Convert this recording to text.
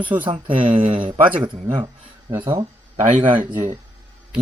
상태에 빠지거든요. 그래서 나이가 이제